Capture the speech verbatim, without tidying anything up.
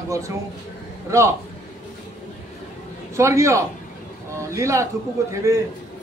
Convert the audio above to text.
गर्छौँ र स्वर्गीय लीला थुपुको थेबे।